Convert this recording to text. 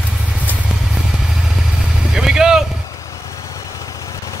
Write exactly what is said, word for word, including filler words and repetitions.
Here we go.